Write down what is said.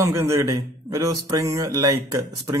നമുക്ക് എന്ത് കിട്ടി? ഒരു സ്പ്രിങ്.